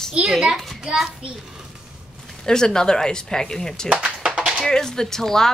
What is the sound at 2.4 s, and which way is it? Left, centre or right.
Speech, centre.